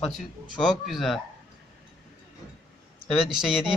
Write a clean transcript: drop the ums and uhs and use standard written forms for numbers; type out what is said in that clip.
Çok güzel. Evet işte yediği.